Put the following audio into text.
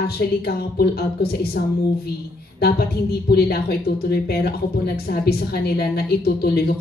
Actually, kaka-pull out ko sa isang movie. Dapat hindi po nila ako itutuloy, pero ako po nagsabi sa kanila na itutuloy ko.